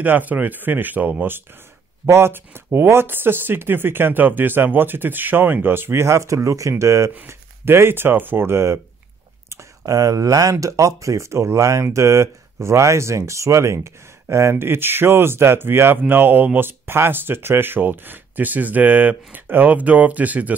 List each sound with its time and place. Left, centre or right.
0.0 s speech: right
2.0 s speech: right
7.2 s speech: right
9.8 s speech: right